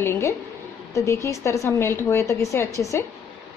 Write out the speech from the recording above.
लेंगे। तो देखिए इस तरह से हम मेल्ट हुए तक इसे अच्छे से।